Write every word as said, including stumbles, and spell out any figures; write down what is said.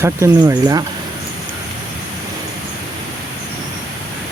ชักจะเหนื่อยแล้ว